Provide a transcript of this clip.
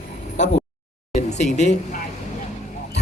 แล้วผมเป็นสิ่งที่